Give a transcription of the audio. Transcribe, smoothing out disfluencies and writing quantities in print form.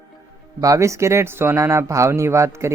22 caret સોનાના ભાવની વાત કરીએ.